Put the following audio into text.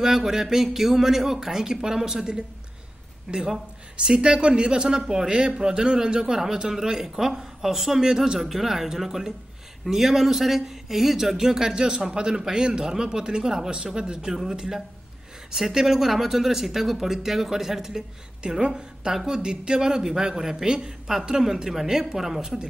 ବିବାହ କରିବା ପାଇଁ କେଉଁମାନେ ଓ କାହିଁକି ପରାମର୍ଶ ଦେଲେ? ଦେଖ, ସୀତାଙ୍କ ନିର୍ବାସନ ପରେ ପ୍ରଜାନୁରଞ୍ଜକ ରାମଚନ୍ଦ୍ର ଏକ ଅଶ୍ୱମେଧ ଯଜ୍ଞର ଆୟୋଜନ କଲେ। ନିୟମାନୁସାରେ ଏହି ଯଜ୍ଞ କାର୍ଯ୍ୟ ସମ୍ପାଦନ ପାଇଁ ଧର୍ମପତ୍ନୀଙ୍କର ଆବଶ୍ୟକ ଜରୁରୀ ଥିଲା। ସେତେବେଳକୁ ରାମଚନ୍ଦ୍ର ସୀତାଙ୍କୁ ପରିତ୍ୟାଗ କରିସାରିଥିଲେ। ତେଣୁ ତାଙ୍କୁ ଦ୍ୱିତୀୟବାର ବିବାହ କରିବା ପାଇଁ ପାତ୍ରମନ୍ତ୍ରୀମାନେ ପରାମର୍ଶ ଦେଲେ।